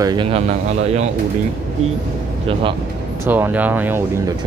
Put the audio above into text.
原厂南澳的用501加上车王加上用509。